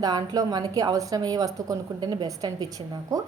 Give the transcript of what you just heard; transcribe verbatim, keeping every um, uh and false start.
దాంట్లో మనకి అవసరమయ్యే వస్తువు కొనుక్కుంటేనే బెస్ట్ అనిపించింది నాకు.